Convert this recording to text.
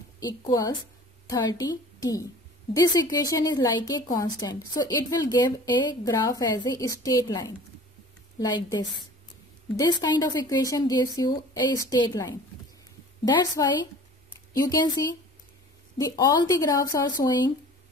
equals 30t. This equation is like a constant, so it will give a graph as a straight line like this. This kind of equation gives you a straight line. That's why you can see all the graphs are showing.